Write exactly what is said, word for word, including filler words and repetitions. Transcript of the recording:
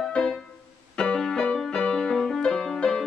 (no speech)